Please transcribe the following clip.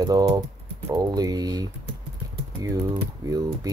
Up early you will be.